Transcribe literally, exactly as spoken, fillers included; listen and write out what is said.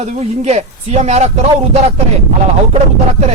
ಹಿಂಗೆ C M ಯಾರಾಗ್ತಾರೋ ಅವ್ರು ಉದ್ಧಾರ ಆಗ್ತಾರೆ. ಅಲ್ಲ, ಅವ್ರ ಕಡೆ ಉದ್ಧಾರ ಆಗ್ತಾರೆ.